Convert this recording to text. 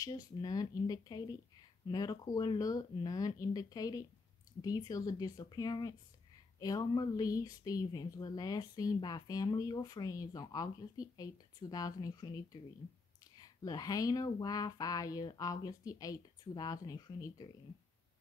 None indicated. Medical alert, none indicated. Details of disappearance. Elma Lee Stevens was last seen by family or friends on August the 8th, 2023. Lahaina wildfire, August the 8th, 2023.